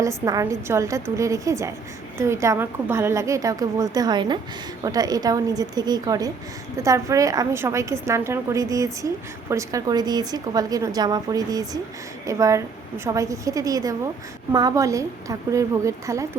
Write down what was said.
স্নানের জলটা তুলে রেখে যায়। তো এটা আমার খুব ভালো লাগে, এটা ওকে বলতে হয় না, এটাও নিজের থেকেই করে। তো তারপরে আমি সবাইকে স্নান টান করিয়ে দিয়েছি, পরিষ্কার করে দিয়েছি, গোপালকে জামা পরিয়ে দিয়েছি। এবার সবাইকে খেতে দিয়ে দেবো। মা বলে ঠাকুরের ভোগের থালায়।